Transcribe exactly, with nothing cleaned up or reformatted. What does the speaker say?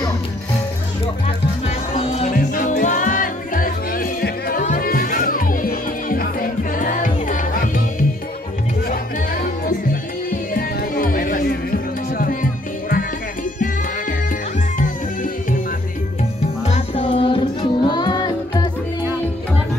Matur suwun Gusti.